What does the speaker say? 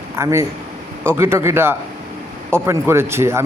আমি ওকিটকিটা ওপেন করেছি। আমি।